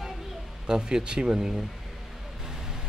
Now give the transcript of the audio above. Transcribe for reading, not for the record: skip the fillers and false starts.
काफ़ी अच्छी बनी है।